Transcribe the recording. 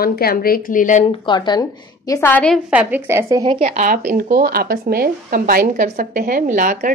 Cambric, linen, cotton, ये सारे fabrics ऐसे हैं कि आप इनको आपस में कंबाइन कर सकते हैं, मिलाकर।